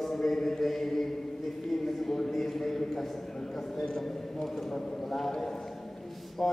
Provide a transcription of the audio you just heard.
Si vede dei film di Walt Disney, quel castello molto particolare. Poi